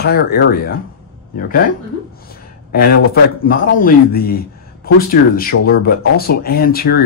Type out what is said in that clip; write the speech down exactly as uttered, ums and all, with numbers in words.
Entire area, you okay? Mm-hmm. And it'll affect not only the posterior of the shoulder, but also anterior.